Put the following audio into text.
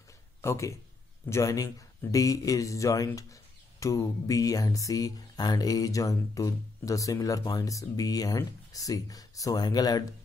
Okay, joining D is joined to B and C and A joined to the similar points B and C. So angle at